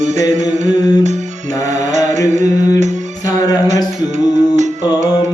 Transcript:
그대는 나를 사랑할 수 없.